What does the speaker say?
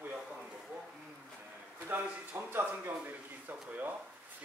엮어놓은 거고. 그 당시 점자 성경도 이렇게 있었고요.